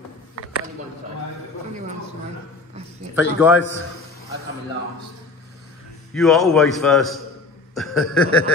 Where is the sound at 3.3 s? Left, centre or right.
Centre.